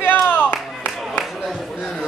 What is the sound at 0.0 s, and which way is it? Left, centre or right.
Clapping, left.